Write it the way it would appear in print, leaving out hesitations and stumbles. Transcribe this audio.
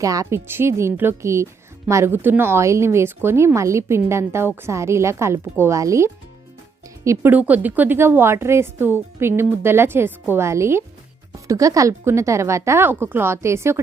Gap ఇచ్చి దీంట్లోకి మరుగుతున్న ఆయిల్ని వేసుకొని మళ్ళీ పిండి అంతా ఒకసారి ఇలా కలుపుకోవాలి. ఇప్పుడు కొద్ది కొద్దిగా వాటర్ వేస్తూ పిండి ముద్దలా చేసుకోవాలి. సాఫ్ట్గా కలుపుకున్న తర్వాత ఒక క్లాత్ వేసి ఒక